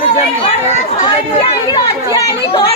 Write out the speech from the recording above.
અરજી આલી તોય.